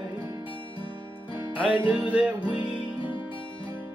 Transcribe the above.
I knew that we